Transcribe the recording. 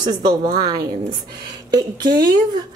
Versus the lines. It gave